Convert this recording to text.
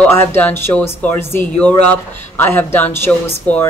I have done shows for Zee Europe. I have done shows for